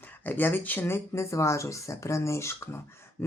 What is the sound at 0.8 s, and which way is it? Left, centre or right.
Speech, left.